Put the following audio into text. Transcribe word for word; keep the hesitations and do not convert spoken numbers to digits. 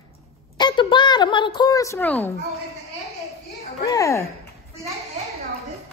At the bottom of the chorus room. Oh, at the annex, yeah, right. Yeah. See, they added all this.